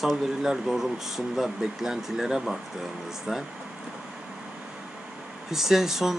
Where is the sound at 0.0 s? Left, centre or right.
Centre.